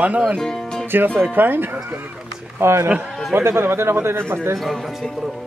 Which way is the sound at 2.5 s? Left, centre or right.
Right.